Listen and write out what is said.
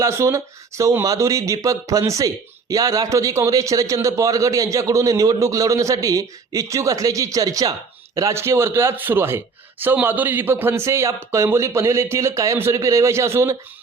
असून सौ माधुरी दीपक फणसे या राष्ट्रवादी काँग्रेस शरदचंद्र पवार गट यांच्याकडून निवडणूक लढवण्यासाठी इच्छुक असल्याची चर्चा राजकीय वर्तुळात सुरू आहे. सौ माधुरी दीपक फणसे या कळंबोली पनवेल येथील कायमस्वरूपी रहिवासी असून.